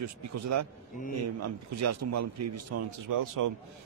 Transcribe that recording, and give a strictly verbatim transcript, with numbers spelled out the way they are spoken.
Just because of that, mm. um, and because he has done well in previous tournaments as well. So.